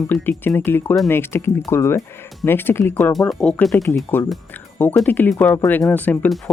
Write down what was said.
Simple tick চিহ্নে click করে নেক্সটে ক্লিক করে দেবে। নেক্সটে ক্লিক করার পর ওকেতে ক্লিক করবে। ওকেতে ক্লিক করার পর এখানে সিম্পল।